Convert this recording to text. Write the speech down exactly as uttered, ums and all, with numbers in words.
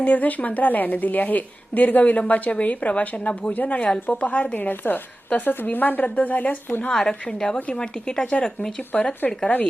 निर्देश मंत्रालयानं दिले आहे. दीर्घ विलंबाच्या वेळी प्रवाशांना भोजन आणि अल्पोपहार देण्याचं तसंच विमान रद्द झाल्यास पुन्हा आरक्षण द्यावं किंवा तिकिटाच्या रकमेची परतफेड करावी.